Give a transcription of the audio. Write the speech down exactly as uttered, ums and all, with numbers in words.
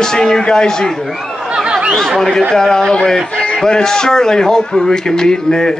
Seen you guys either. Just want to get that out of the way. But it's certainly hopefully we can meet in